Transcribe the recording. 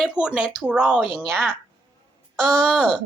ได้พูด natural อย่างเงี้ย เออ